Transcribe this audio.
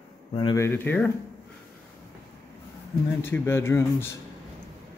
Renovated here. And then two bedrooms.